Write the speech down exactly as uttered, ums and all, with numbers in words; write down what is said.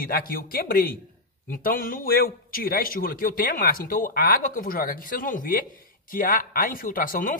Aqui eu quebrei. Então, no eu tirar este rolo aqui, eu tenho a massa. Então, a água que eu vou jogar aqui, vocês vão ver que a, a infiltração não